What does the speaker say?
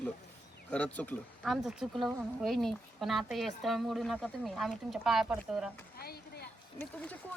खरंच चुकलं. आमचं चुकलं वहिनी, पण आता हे स्थळ मोडू नका तुम्ही, आम्ही तुमच्या पाया पडतो राव. मी तुमचे.